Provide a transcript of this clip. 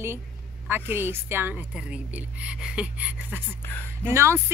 A Christian è terribile. Non si